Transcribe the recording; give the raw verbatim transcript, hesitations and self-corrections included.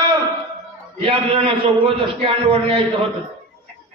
एक जणाचं ओझ स्टँडवर न्यायचं होतं.